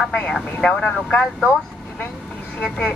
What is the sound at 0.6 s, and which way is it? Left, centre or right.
Speech, left.